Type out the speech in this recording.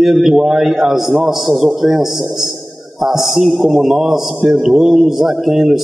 Perdoai as nossas ofensas, assim como nós perdoamos a quem nos